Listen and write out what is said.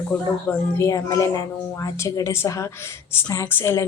ಬಂದ್ವಿ. ಆಮೇಲೆ ನಾನು ಆಚೆಗಡೆ ಸಹ ಸ್ನ್ಯಾಕ್ಸ್ ಎಲ್ಲ.